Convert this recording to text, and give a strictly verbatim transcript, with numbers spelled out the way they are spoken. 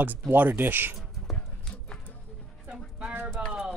Water dish. Some fireball.